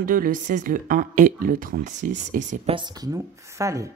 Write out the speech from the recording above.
2, le 16, le 1 et le 36. Et c'est pas ce qu'il nous fallait.